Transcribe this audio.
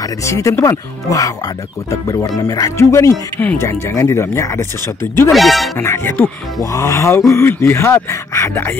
Ada di sini teman-teman. Wow, ada kotak berwarna merah juga nih. Jangan-jangan di dalamnya ada sesuatu juga nih guys. Nah, lihat tuh. Wow, lihat, ada.